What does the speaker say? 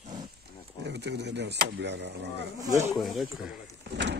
Evo te ovdje jedan sabljara onoga. Rekao je, rekao je.